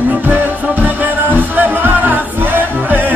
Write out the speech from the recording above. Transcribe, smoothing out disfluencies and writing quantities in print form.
Mi pecho te quedaste para siempre.